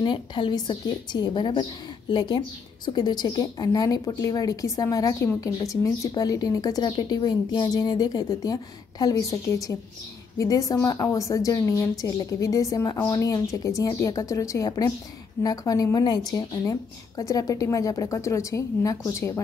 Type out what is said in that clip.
ઠાલવી શકીએ છીએ, બરાબર? એટલે કે શું કીધું છે કે આ નાની પોટલીવાળી ખિસ્સામાં રાખી મૂકીને પછી મ્યુનિસિપાલિટીની કચરાપેટી હોય ને ત્યાં જઈને દેખાય તો ત્યાં ઠાલવી શકીએ છીએ. વિદેશોમાં આવો સજ્જડ નિયમ છે, એટલે કે વિદેશોમાં આવો નિયમ છે કે જ્યાં ત્યાં કચરો છે એ આપણે નાખવાની મનાઈ છે અને કચરાપેટીમાં જ આપણે કચરો છે એ નાખવો છે.